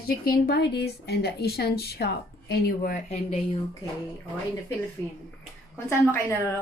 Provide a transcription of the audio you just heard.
You can buy this in the Asian shop anywhere in the UK or in the Philippines. Kung saan man kayo.